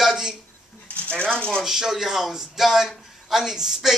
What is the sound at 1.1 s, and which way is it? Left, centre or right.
Speech, centre.